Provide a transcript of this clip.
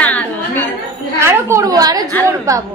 আরো করবো, আরো জোর পাবো।